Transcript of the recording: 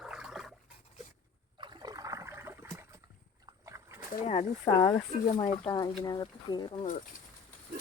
ഇത്രയും അതിസാഹസികമായിട്ടാണ് ഇതിനകത്ത് കയറുന്നത്.